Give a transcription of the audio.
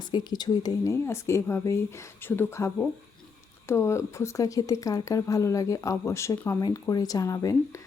আজকে কিছুই দেই নেই, আজকে এভাবেই শুধু খাবো। তো ফুচকা খেতে কার কার ভালো লাগে অবশ্যই কমেন্ট করে জানাবেন।